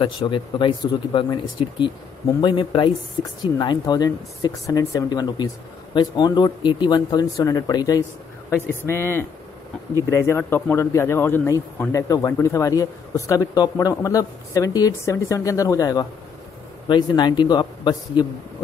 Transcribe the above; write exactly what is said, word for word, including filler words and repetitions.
अच्छी हो गई। तो guys Suzuki Burgman street की मुंबई में price sixty nine thousand six hundred seventy one rupees guys, on road eighty one thousand seven hundred पड़ेगी गाइस। गाइस इसमें ये ग्रेजिया का टॉप मॉडल भी आ जाएगा और जो नई Honda Activa one twenty five आ रही है उसका भी टॉप मॉडल मतलब seventy eight seventy seven के अंदर हो जाएगा। गाइस ये नाइनटीन तो आप बस ये।